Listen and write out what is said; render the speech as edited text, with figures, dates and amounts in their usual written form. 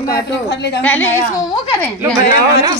पहले इसको वो करें। लो बनाओ ना।